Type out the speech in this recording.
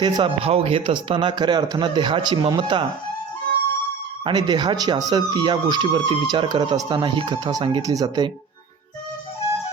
कथेचा भाव घेत असताना खऱ्या अर्थानं देहाची ममता आणि देहाची आसक्ती या गोष्टीवरती विचार करत असताना ही कथा सांगितली जाते.